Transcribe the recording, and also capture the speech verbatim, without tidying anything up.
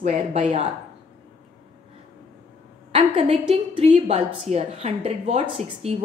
Square by R. I am connecting three bulbs here, hundred watt, sixty